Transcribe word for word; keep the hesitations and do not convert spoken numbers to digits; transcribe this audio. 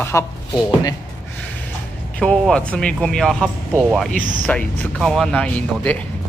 発泡ね。今日は積み込みは発泡は一切使わないので。